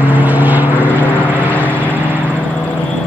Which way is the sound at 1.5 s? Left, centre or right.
Left.